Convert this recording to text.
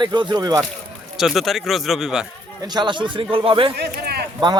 রোজ রবিবার। 14 তারিখ রোজ রবিবার। ইনশাআল্লাহ সুশৃঙ্খলভাবে বাংলা।